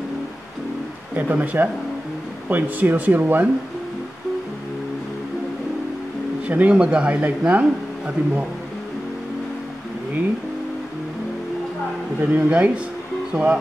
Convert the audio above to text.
Ito na siya. 0.001. Siya na yung mag-highlight ng ating buhok. Okay. Kita niyo yun, guys. So,